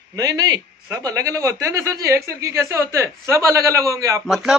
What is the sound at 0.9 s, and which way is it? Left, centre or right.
Speech, right.